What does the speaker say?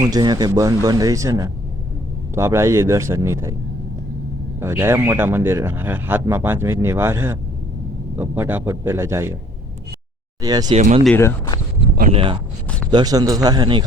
હું જો અહીંયા કંઈ બંધ બંધ રહી છે ને તો આપણે આવીએ, દર્શન નહીં થાય. હવે જાય મોટા મંદિર, હાથમાં 5 મિનિટની વાર છે, તો ફટાફટ પહેલાં જઈએ. છીએ મંદિરે અને દર્શન તો થાય નહીં.